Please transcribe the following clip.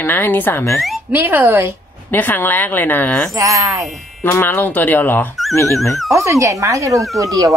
งหน้าให้นิสาไหม ไม่เคย นี่ครั้งแรกเลยนะ ใช่ มามาลงตัวเดียวเหรอ มีอีกไหม โอ้ส่วนใหญ่ม้าจะลงตัวเดียว